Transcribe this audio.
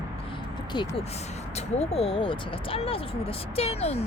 이렇게 있고, 저거 제가 잘라서 저기다 식재해 놓은.